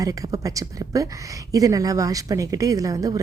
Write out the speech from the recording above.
1/2 cup பச்சை பருப்பு. இது நல்லா வாஷ் பண்ணிக்கிட்டு இதில் வந்து ஒரு